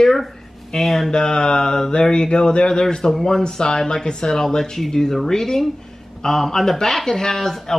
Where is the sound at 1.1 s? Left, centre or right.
Centre.